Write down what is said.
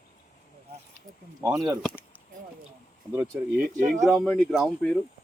మోహన్ గారు అందరూ వచ్చారు. ఏం గ్రామం అండి? గ్రామం పేరు?